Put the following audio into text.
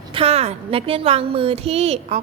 ค่ะ นักเรียนวางมือที่